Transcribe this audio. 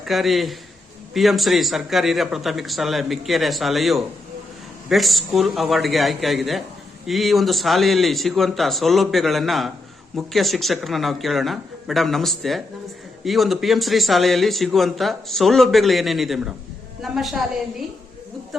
ಸರ್ಕಾರಿ ಪಿಎಂ ಶ್ರೀ ಸರ್ಕಾರಿ ಹಿರಿಯ ಪ್ರಾಥಮಿಕ ಶಾಲೆ ಮಿಕ್ಕೇರೆ ಶಾಲೆಯು ಬೆಸ್ಟ್ ಸ್ಕೂಲ್ ಅವಾರ್ಡ್ಗೆ ಆಯ್ಕೆಯಾಗಿದೆ. ಈ ಒಂದು ಶಾಲೆಯಲ್ಲಿ ಸಿಗುವಂತ ಸೌಲಭ್ಯಗಳನ್ನ ಮುಖ್ಯ ಶಿಕ್ಷಕರನ್ನ ನಾವು ಕೇಳೋಣ. ಮೇಡಮ್, ನಮಸ್ತೆ. ಈ ಒಂದು ಪಿಎಂ ಶ್ರೀ ಶಾಲೆಯಲ್ಲಿ ಸಿಗುವಂತ ಸೌಲಭ್ಯಗಳು ಏನೇನಿದೆ ಮೇಡಮ್? ನಮ್ಮ ಶಾಲೆಯಲ್ಲಿ ಉತ್ತಮ.